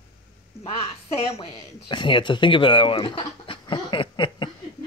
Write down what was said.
My sandwich. You have to think about that one.